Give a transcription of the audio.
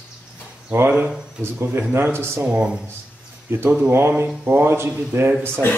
Ora, os governantes são homens, e todo homem pode e deve saber.